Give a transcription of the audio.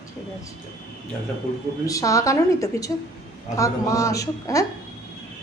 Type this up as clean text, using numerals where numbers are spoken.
ঠিক আছে। একটা ফুলকপি। শাক আনোনি তো কিছু? থাক, মা আসুক। হ্যাঁ।